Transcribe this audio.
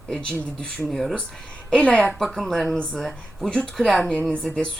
cildi düşünüyoruz. El ayak bakımlarınızı, vücut kremlerinizi de